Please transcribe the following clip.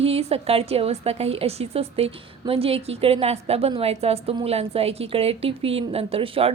ही सकाळची अवस्था काही अशीच असते. म्हणजे एकीकडे नाश्ता बनवायचा असतो मुलांचा, एकीकडे टिफिन, नंतर शॉर्ट.